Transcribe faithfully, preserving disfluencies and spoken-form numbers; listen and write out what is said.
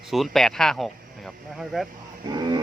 ศูนย์แปดห้าหกนะครับ นายห้อยแวด